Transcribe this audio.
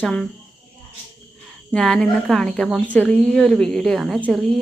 ഞാനിന്ന് കാണിക്കാൻ പോകുന്ന ചെറിയൊരു വീഡിയോ ആണ്. ചെറിയ.